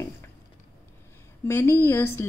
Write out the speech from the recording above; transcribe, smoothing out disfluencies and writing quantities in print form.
Many years